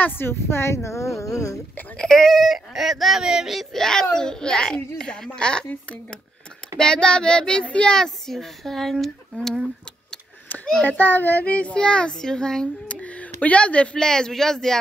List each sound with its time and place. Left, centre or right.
0.0 s a woman's voice: left
2.0 s speech: centre
10.5 s a sound: left
10.9 s speech: left; by 14.8 s centre